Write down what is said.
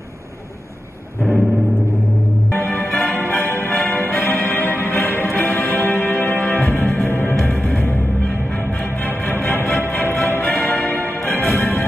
(no speech)